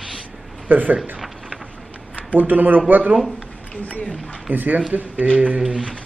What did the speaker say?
Perfecto. Punto número 4. Incidentes.